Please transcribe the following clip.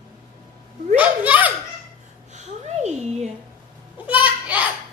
Really? Hi.